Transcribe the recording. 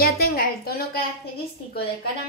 Ya tenga el tono característico del caramelo.